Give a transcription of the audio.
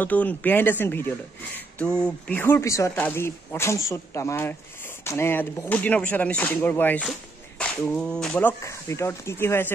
নতুন behind the চিন ভিডিঅ'লৈ। তো বিহুৰ পিছত আজি প্ৰথম শ্বুট আমাৰ, মানে আজি বহুত দিনৰ পিছত আমি শ্বুটিং কৰিব আহিছোঁ। তো ব'লক, ভিতৰত কি কি হৈ আছে।